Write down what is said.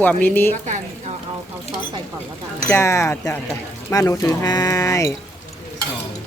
วมินิ แล้วกันเอาซอสใส่ก่อนแล้วกัน จ้าจ้าจ้ามาหนูถือให้ สอง